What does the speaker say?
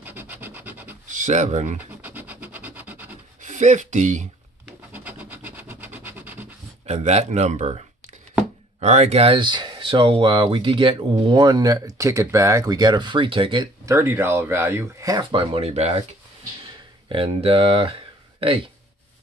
7, 50, and that number. All right, guys, so we did get one ticket back. We got a free ticket, $30 value, half my money back. And, hey,